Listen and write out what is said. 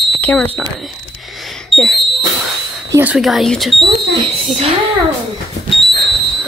The camera's not here. Yes, we got YouTube. What was that sound?